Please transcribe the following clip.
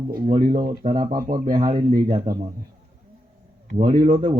વડીલો તરાપા પર બેહાડીને લઈ જતા મને. વડીલો તો.